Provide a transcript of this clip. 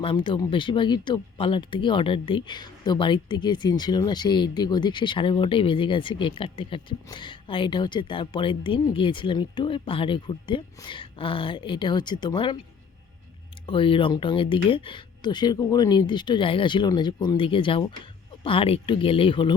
আমি তো বেশিরভাগই তো পার্লার থেকে অর্ডার দিই, তো বাড়ির থেকে সিন ছিল না, সেই এদিক ওদিক সে 12:30টাই বেজে গেছে কেক কাটতে কাটতে। আর এটা হচ্ছে তার পরের দিন গিয়েছিলাম একটু ওই পাহাড়ে ঘুরতে। আর এটা হচ্ছে তোমার ওই রংটংয়ের দিকে। তো সেরকম কোনো নির্দিষ্ট জায়গা ছিল না যে কোন দিকে যাব, পাহাড়ে একটু গেলেই হলো।